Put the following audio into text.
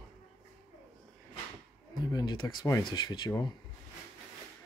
Nie będzie tak słońce świeciło.